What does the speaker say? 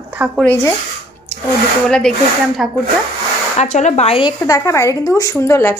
ঠাকুর এই যে, ও দুপুরবেলা দেখেছিলাম ঠাকুরটা। আর চলো বাইরে একটু দেখা, বাইরে কিন্তু খুব সুন্দর লাগছে।